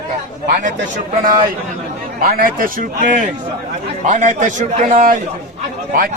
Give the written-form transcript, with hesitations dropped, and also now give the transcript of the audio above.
পানাইতে শুক্র নাই, পানাইতে শুক্র, পানাইতে শুক্র নাই।